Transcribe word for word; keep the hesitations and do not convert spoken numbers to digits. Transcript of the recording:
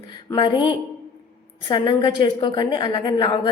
మరీ సన్నంగా చేసుకోకండి, అలాగని లావుగా.